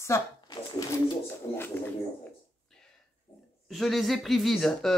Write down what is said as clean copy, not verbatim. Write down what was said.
Ça. Parce que tous les jours, ça commence aujourd'hui, en fait. Je les ai pris vides.